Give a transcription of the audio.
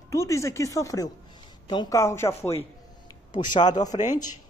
Tudo isso aqui sofreu. Então o carro já foi puxado à frente.